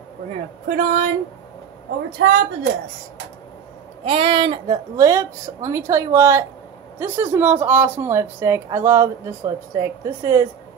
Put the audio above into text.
We're going to put on over top of this. And the lips, let me tell you what, this is the most awesome lipstick. I love this lipstick. This is